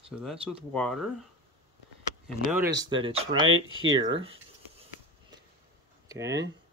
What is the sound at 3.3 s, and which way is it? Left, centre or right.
Speech, right.